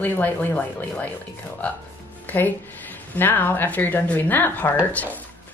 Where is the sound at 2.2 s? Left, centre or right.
Left.